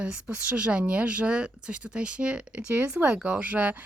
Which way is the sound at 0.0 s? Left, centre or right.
Right.